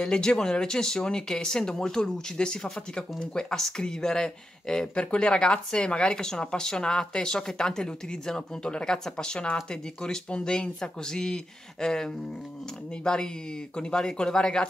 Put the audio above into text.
Leggevo nelle recensioni che essendo molto lucide si fa fatica comunque a scrivere, per quelle ragazze magari che sono appassionate, so che tante le utilizzano appunto le ragazze appassionate di corrispondenza così con le varie ragazze.